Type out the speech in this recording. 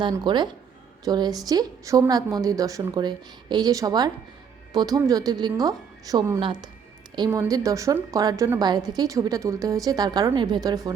দান করে চলে এসেছি সোমনাথ মন্দির দর্শন করে। এই যে সবার প্রথম জ্যোতির্লিঙ্গ সোমনাথ, এই মন্দির দর্শন করার জন্য বাইরে থেকেই ছবিটা তুলতে হয়েছে, তার কারণ এর ভেতরে ফোন।